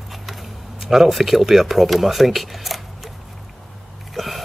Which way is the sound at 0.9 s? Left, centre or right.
Centre.